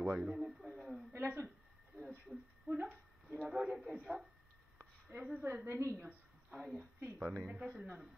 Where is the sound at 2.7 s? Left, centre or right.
Right.